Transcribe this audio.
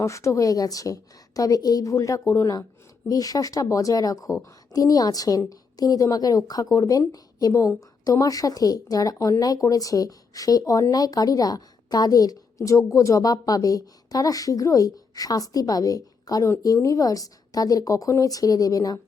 নষ্ট হয়ে গেছে। তবে এই ভুলটা করো না, বিশ্বাসটা বজায় রাখো। তিনি আছেন, তিনি তোমাকে রক্ষা করবেন এবং তোমার সাথে যারা অন্যায় করেছে সেই অন্যায়কারীরা তাদের যোগ্য জবাব পাবে। তারা শীঘ্রই শাস্তি পাবে, কারণ ইউনিভার্স তাদের কখনোই ছেড়ে দেবে না।